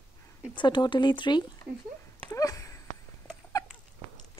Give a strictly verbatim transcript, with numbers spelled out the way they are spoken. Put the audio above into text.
So totally three? Mm-hmm.